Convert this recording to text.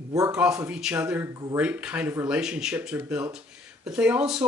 work off of each other, great kind of relationships are built, but they also